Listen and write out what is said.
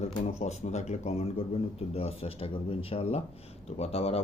কোনো প্রশ্ন থাকলে কমেন্ট করবেন, উত্তর দেওয়ার চেষ্টা করবেন ইনশাআল্লাহ। তো কথা বাড়াবো।